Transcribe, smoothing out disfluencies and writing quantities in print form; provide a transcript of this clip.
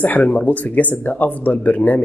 السحر المربوط في الجسد ده أفضل برنامج.